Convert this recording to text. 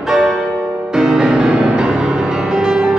(no speech)